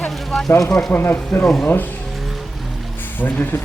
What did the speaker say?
Salwa nadsterowność. Będzie się